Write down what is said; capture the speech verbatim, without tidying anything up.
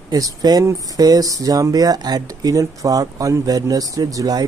Spain face Zambia at Eden Park on Wednesday, July.